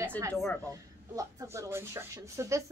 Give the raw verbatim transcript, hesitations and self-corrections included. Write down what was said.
It's adorable. Lots of little instructions. So this